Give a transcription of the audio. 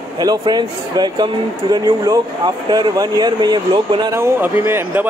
Hello friends, welcome to the new vlog. After 1 year मैं ये vlog बना रहा हूँ। अभी मैं अहमदाबाद।